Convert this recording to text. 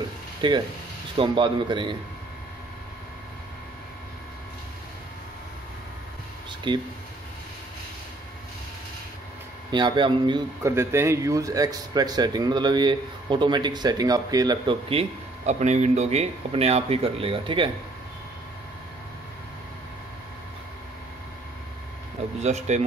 ठीक है, इसको हम बाद में करेंगे, स्किप। यहाँ पे हम यूज कर देते हैं use express setting, मतलब ये ऑटोमेटिक सेटिंग आपके लैपटॉप की अपने विंडो की अपने आप ही कर लेगा, ठीक है। अब जस्ट।